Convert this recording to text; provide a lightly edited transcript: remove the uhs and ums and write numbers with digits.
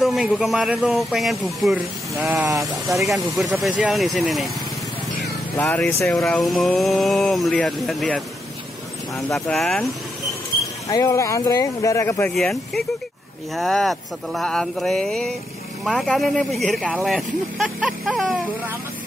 Minggu kemarin tuh pengen bubur. Nah, tak carikan bubur spesial nih sini nih. Lari ora umum, lihat lihat lihat. Mantap kan? Ayo oleh antre, udah ada kebagian. Lihat, setelah antre, makan ini pinggir kalen.